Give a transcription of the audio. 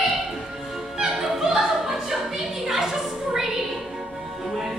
At the thought of what you're thinking, I shall scream. When